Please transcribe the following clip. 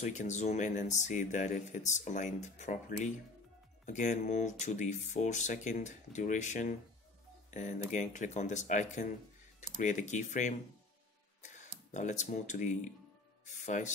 So you can zoom in and see that if it's aligned properly. Again, move to the 4-second duration and again click on this icon to create a keyframe. Now let's move to the 5